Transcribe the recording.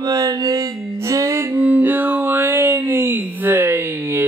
And it didn't do anything.